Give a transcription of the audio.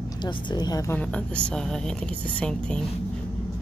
What else do we have on the other side? I think it's the same thing.